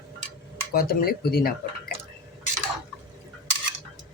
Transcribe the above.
கொத்தமல்லி புதினா போட்டிருக்கேன்.